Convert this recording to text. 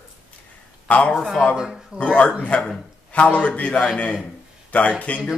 Our Father, who art in heaven, hallowed be thy name. Thy kingdom